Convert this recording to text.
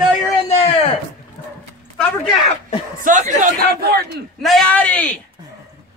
Know you're in there! Stop your cap! Soccer's not that important! Nayati!